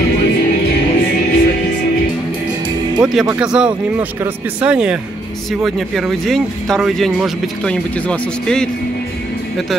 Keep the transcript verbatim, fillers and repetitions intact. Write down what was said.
Вот я показал немножко расписание. Сегодня первый день, второй день, может быть, кто-нибудь из вас успеет. Это